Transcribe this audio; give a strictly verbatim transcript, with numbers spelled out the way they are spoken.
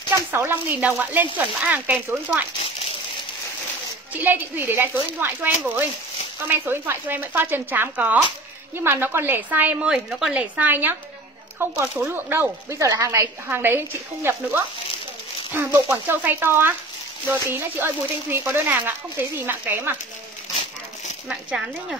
Trăm sáu mươi lăm nghìn đồng ạ, lên chuẩn mã hàng kèm số điện thoại. Chị Lê Thị Thủy để lại số điện thoại cho em với. Comment số điện thoại cho em. Pha trần trám có, nhưng mà nó còn lẻ size em ơi, nó còn lẻ size nhá. Không có số lượng đâu. Bây giờ là hàng này, hàng đấy chị không nhập nữa. Bộ Quảng Châu size to á. Rồi tí nữa chị ơi, Bùi Thanh Thúy có đơn hàng ạ, không thấy gì mạng kém à. Mạng chán thế nhở.